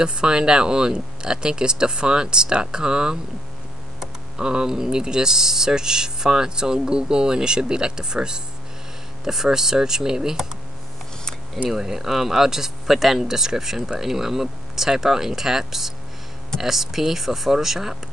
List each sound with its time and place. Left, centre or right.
0.0 s speech: right
4.4 s speech: right
11.7 s speech: centre